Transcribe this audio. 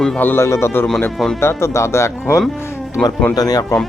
খুবই ভালো লাগলো দাদুর মানে ফোনটা। তো দাদা এখন তোমার ফোনটা নিয়ে।